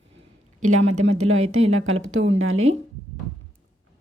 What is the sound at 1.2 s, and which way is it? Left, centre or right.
Speech, right.